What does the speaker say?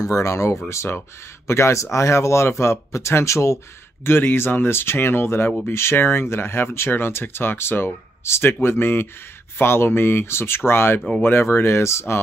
Convert on over. So, but guys, I have a lot of potential goodies on this channel that I will be sharing that I haven't shared on TikTok. So stick with me, follow me, subscribe, or whatever it is.